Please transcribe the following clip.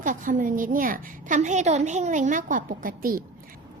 กับคอมมิวนิสต์เนี่ยทำให้โดนเพ่งเล็งมากกว่าปกติ